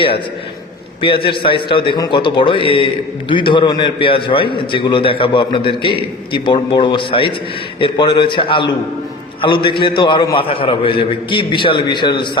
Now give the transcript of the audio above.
পেঁয়াজের সাইজটাও দেখুন কত বড়। এ দুই ধরনের পেঁয়াজ হয়, যেগুলো দেখাবো আপনাদেরকে, কি বড় বড় সাইজ। এরপরে রয়েছে আলু। আলু দেখলে তো আরো মাথা খারাপ হয়ে যাবে, কি বিশাল বিশাল।